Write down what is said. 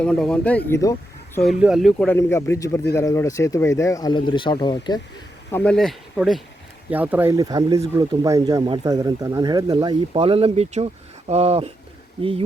ತಗೊಂಡು ಹೋಗುವಂತೆ ಇದು. ಸೊ ಅಲ್ಲಿಯೂ ಕೂಡ ನಿಮಗೆ ಆ ಬ್ರಿಡ್ಜ್ ಬರ್ದಿದ್ದಾರೆ ನೋಡಿ, ಸೇತುವೆ ಇದೆ ಅಲ್ಲೊಂದು ರಿಸಾರ್ಟ್ ಹೋಗೋಕ್ಕೆ. ಆಮೇಲೆ ನೋಡಿ ಯಾವ ಥರ ಇಲ್ಲಿ ಫ್ಯಾಮ್ಲೀಸ್ಗಳು ತುಂಬ ಎಂಜಾಯ್ ಮಾಡ್ತಾ ಇದ್ದಾರೆ ಅಂತ. ನಾನು ಹೇಳಿದ್ನಲ್ಲ, ಈ ಪಾಲೋಲೆಮ್ ಬೀಚು ಈ.